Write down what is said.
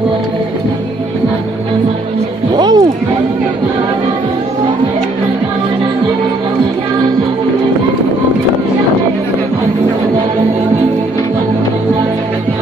Wow.